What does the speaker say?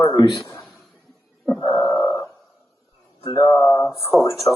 Хвилюйся. Для сховища.